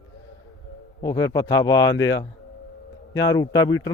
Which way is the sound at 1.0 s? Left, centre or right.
Centre.